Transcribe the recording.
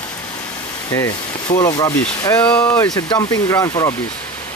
Okay, full of rubbish. Oh, it's a dumping ground for rubbish.